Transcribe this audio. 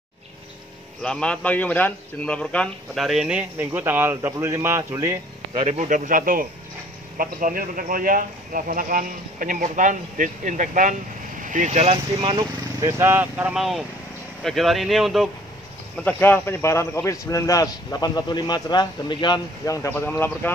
Selamat pagi Komandan, izin melaporkan pada hari ini Minggu tanggal 25 Juli 2021. Empat personil Polsek Kroya melaksanakan penyemprotan disinfektan di Jalan Cimanuk, Desa Karangmangu. Kegiatan ini untuk mencegah penyebaran COVID-19. 815 cerah, demikian yang dapat kami laporkan.